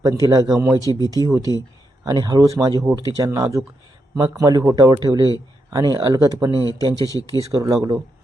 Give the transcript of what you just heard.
पण तिला गमवायची भीतीही होती. आणि हळूच माझे होठ तिच्या नाजूक मखमली होठावर ठेवले आणि अलगदपणे त्यांच्याशी किस करू लागलो.